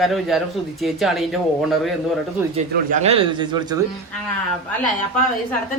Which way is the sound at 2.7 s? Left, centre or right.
Right.